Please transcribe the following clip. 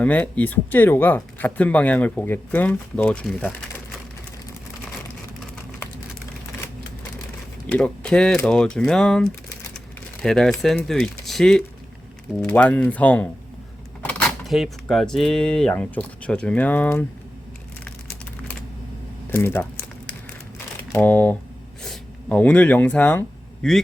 다음에 이 속재료가 같은 방향을 보게끔 넣어줍니다. 이렇게 넣어주면 배달 샌드위치 완성! 테이프까지 양쪽 붙여주면 됩니다. 오늘 영상 유익.